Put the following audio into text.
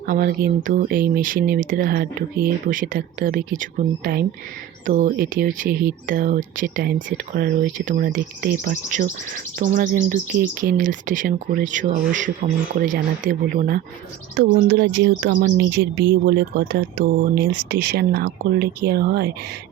আমার কিন্তু এই মেশিনের ভিতরে হাত ঢুকিয়ে বসে থাকতে হবে কিছুক্ষণ টাইম। তো এটি হচ্ছে হিট দেওয়া হচ্ছে, টাইম সেট করা রয়েছে, তোমরা দেখতেই পাচ্ছ। তোমরা কিন্তু কে কে নেল স্টেশন করেছো অবশ্যই কমেন্ট করে জানাতে ভুলো না। তো বন্ধুরা, যেহেতু আমার নিজের বিয়ে বলে কথা, তো নেল স্টেশন না করলে কি আর হয়।